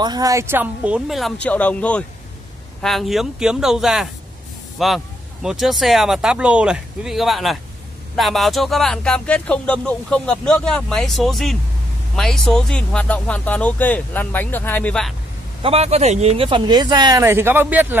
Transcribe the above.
245 triệu đồng thôi. Hàng hiếm kiếm đâu ra. Vâng, một chiếc xe mà táp lô này quý vị các bạn này. Đảm bảo cho các bạn cam kết không đâm đụng, không ngập nước nhá. Máy số zin, máy số zin hoạt động hoàn toàn ok, lăn bánh được 20 vạn. Các bác có thể nhìn cái phần ghế da này thì các bác biết là.